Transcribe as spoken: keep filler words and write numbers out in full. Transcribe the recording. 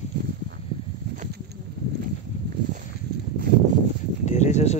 धेरै जसो।